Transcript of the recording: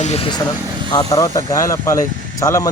అని చెప్పేసి అన్నారు. ఆ తర్వాత గాయాల పాలై చాలామంది.